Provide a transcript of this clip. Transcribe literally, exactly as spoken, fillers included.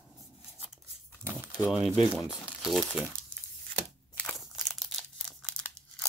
I don't feel any big ones, so we'll see.